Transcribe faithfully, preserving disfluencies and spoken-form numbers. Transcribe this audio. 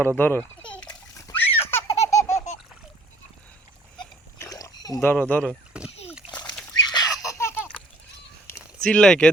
ধরো ধরো ধরো ধরো, চিল্লাই কে?